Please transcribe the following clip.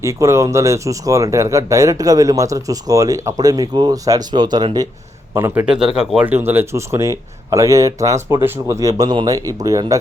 ఈక్వల్గా ఉందా లేదో చూసుకోవాలంటే కనుక డైరెక్ట్గా వెళ్ళి మాత్రం చూసుకోవాలి. అప్పుడే మీకు సాటిస్ఫై అవుతారండి. మనం పెట్టే ధరకు ఆ క్వాలిటీ ఉందా లేదో చూసుకొని. అలాగే ట్రాన్స్పోర్టేషన్ కొద్దిగా ఇబ్బంది ఉన్నాయి ఇప్పుడు. ఎండా.